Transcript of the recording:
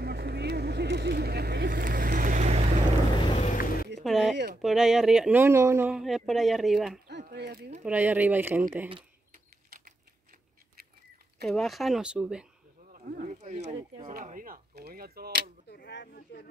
Por ahí arriba. No, no, no, es por ahí arriba. Ah, por ahí arriba. Por ahí arriba hay gente. Que baja, no sube.